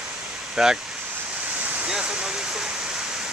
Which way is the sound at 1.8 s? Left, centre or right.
Centre.